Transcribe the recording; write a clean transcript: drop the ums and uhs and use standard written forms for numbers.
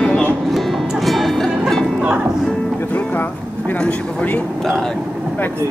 Piotrulka, zbieramy się powoli? Tak.